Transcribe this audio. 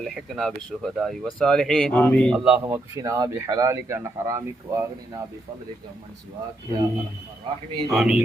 ألحقنا بالشهداء والصالحين. آمين. اللهم اكفنا بحلالك عن حرامك وأغننا بفضلك عمن سواك يا أرحم الراحمين. آمين.